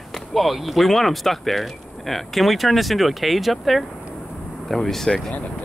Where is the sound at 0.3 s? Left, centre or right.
Centre.